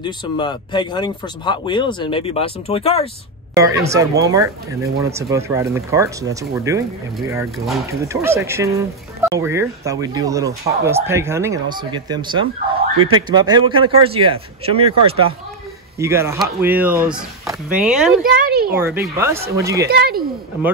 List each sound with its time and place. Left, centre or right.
0.0 s speech: centre
3.5 s speech: centre
18.2 s a sound: right
18.8 s speech: centre
19.9 s speech: right